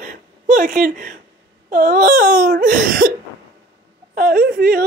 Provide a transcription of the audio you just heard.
fucking alone. I feel